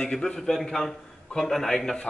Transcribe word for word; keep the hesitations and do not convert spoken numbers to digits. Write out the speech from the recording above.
Gewürfelt werden kann, kommt ein eigener